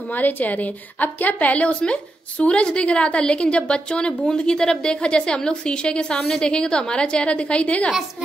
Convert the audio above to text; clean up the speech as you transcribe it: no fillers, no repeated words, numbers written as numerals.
हमारे चेहरे हैं। अब क्या पहले उसमें सूरज दिख रहा था, लेकिन जब बच्चों ने बूंद की तरफ देखा, जैसे हम लोग शीशे के सामने देखेंगे तो हमारा चेहरा दिखाई देगा?